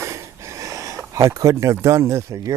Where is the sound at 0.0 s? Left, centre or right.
Right.